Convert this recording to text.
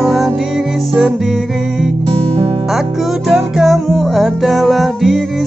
Diri sendiri. Aku dan kamu adalah diri.